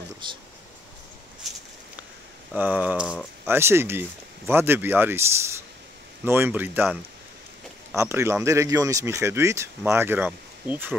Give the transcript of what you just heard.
დროს. აი ესე იგი, ვადები არის ნოემბრიდან აპრილამდე რეგიონის მიხედვით, მაგრამ უფრო.